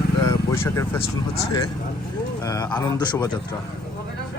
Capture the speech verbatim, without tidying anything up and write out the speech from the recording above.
বৈশাখের ফেস্টুন হচ্ছে আনন্দ শোভাযাত্রা।